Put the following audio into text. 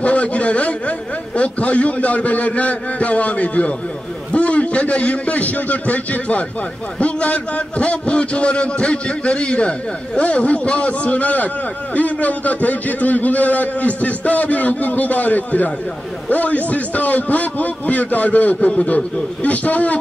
Kola girerek o kayyum darbelerine devam ediyor. Bu ülkede 25 yıldır tecrit var. Bunlar komplocuların tecritleriyle o hukuka sığınarak, İmralı'da tecrit uygulayarak istisna bir hukuku var ettiler. O istisna hukuk bir darbe hukukudur. İşte o